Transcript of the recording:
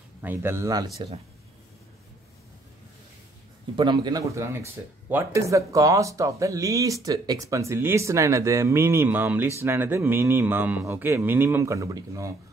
நான் இதெல்லாம் அழிச்சிடுறேன். இப்போ நமக்கு என்ன கொடுத்துருக்காங்க? Next, what is the cost of the least expensive? லீஸ்ட்னா என்னது? மினிமம். லீஸ்ட்னா என்னது? Minimum. Okay, minimum கண்டுபிடிக்கணும்.